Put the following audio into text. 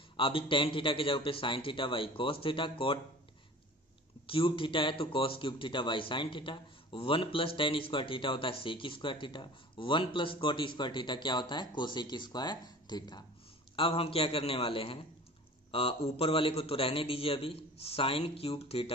अभी tan theta के जगह पे sine theta by cos theta, cot cube theta है तो cos cube theta by sine theta, 1 plus tan square theta होता है sec square theta, 1 plus cot square theta क्या होता है cosec square theta. अब हम क्या करने वाले हैं, ऊपर वाले को तो रहने दीजिए अभी, sine cube theta.